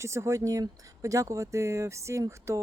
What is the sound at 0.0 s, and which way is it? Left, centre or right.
Speech, right.